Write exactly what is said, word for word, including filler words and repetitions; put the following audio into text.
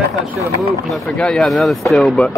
I should have moved because I forgot you had another still, but.